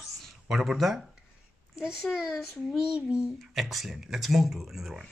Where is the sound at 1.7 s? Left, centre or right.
Centre.